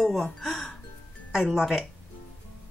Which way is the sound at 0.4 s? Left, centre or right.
Centre.